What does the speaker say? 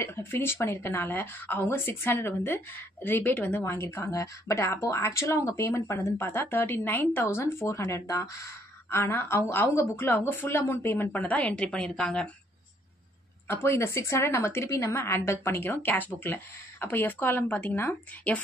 Finish பண்ணியிருக்கனால அவங்க 600 வந்து rebate வந்து வாங்கியிருக்காங்க. பட் அப்போது ஆக்சுவலாக அவங்க பேமெண்ட் பண்ணதுன்னு பார்த்தா 39,400 தான். ஆனால் அவங்க புக்கில் அவங்க full amount payment பண்ணதாக என்ட்ரி பண்ணியிருக்காங்க. அப்போது இந்த 600 நம்ம திருப்பி நம்ம ஆட் பேக் பண்ணிக்கிறோம் கேஷ் புக்கில். அப்போ எஃப் காலம் பார்த்தீங்கன்னா எஃப்.